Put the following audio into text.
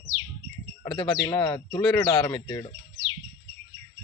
அடுத்து பார்த்திங்கன்னா துளிர்விட ஆரம்பித்து விடும்.